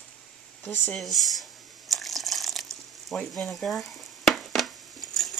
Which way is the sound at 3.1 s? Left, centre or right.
Left.